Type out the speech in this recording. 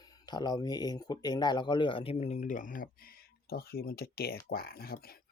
ถ้าเรามีเองขุดเองได้เราก็เลือกอันที่มันเหลืองๆนะครับ ก็คือมันจะแก่กว่านะครับ